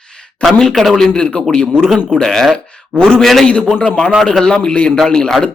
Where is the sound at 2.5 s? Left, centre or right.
Left.